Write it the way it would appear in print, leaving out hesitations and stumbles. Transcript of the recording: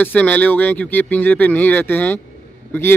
इससे मैले हो गए हैं क्योंकि ये पिंजरे पे नहीं रहते हैं, क्योंकि ये।